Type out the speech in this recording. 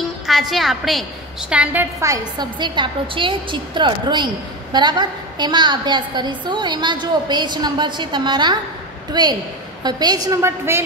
આજે આપણે standard 5 subject આપણો છે ચિત્ર, ડ્રોઈંગ, બરાબર? એમાં અભ્યાસ કરીશું. એમાં જો પેજ નંબર છે તમારા 12. હવે પેજ નંબર 12.